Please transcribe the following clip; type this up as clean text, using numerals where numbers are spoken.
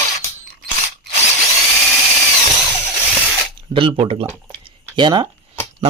Drill போட்டுக்கலாம். ஏன்னா